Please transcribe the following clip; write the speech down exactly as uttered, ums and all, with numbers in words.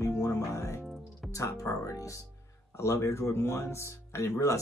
Be one of my top priorities. I love Air Jordan ones. I didn't realize